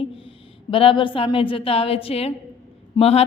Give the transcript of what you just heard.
બરાબર સામે જતા આવે છે. મહા.